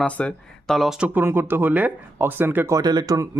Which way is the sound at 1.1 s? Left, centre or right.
Right.